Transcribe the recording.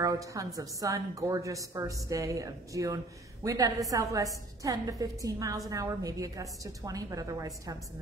Tons of sun, gorgeous first day of June. Wind out of the southwest, 10 to 15 miles an hour, maybe a gust to 20, but otherwise temps in the